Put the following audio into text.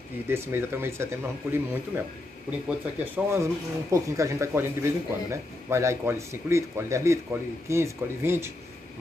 E desse mês até o mês de setembro nós vamos colher muito mel. Por enquanto isso aqui é só um pouquinho que a gente vai colhendo de vez em quando, né? Vai lá e colhe 5 litros, colhe 10 litros, colhe 15, colhe 20.